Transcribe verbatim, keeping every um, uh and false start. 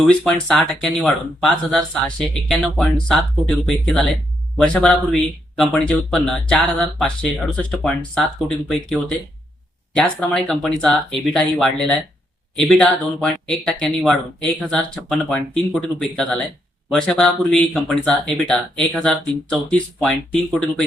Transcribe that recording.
चोवीस पॉईंट सहा टक्क्यांनी वाढून पाच हजार सहाशे एक्क्याण्णव पॉईंट सात कोटी रुपये इतके झाले. वर्षभरापूर्वी कंपनीचे उत्पन्न चार हजार पाचशे अडुसष्ट पॉईंट सात कोटी रुपये इतके होते. त्याचप्रमाणे कंपनीचा एबिटाही वाढलेला आहे. एबिटा दोन पॉईंट एक टक्क्यांनी वाढून एक हजार छप्पन्न पॉईंट तीन कोटी रुपये इतका झालाय. वर्षभरापूर्वी कंपनीचा एबिटा एक हजार तीन चौतीस पॉईंट तीन कोटी रुपये.